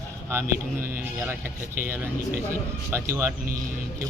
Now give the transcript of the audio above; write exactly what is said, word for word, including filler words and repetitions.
ఆ మీటింగ్ ఎలా సక్సెస్ చేయాలని చెప్పేసి ప్రతి వార్డు నుంచి.